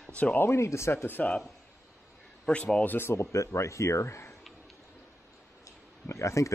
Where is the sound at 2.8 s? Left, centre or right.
Left.